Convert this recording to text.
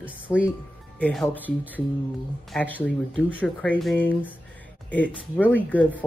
To sleep. It helps you to actually reduce your cravings. It's really good for